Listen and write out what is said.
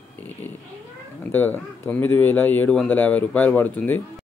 అంతే కదా, 9,750 రూపాయలు పడుతుంది.